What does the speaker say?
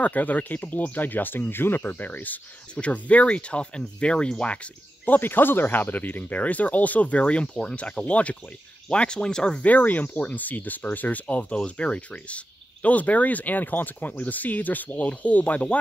That are capable of digesting juniper berries, which are very tough and very waxy. But because of their habit of eating berries, they're also very important ecologically. Waxwings are very important seed dispersers of those berry trees. Those berries, and consequently the seeds, are swallowed whole by the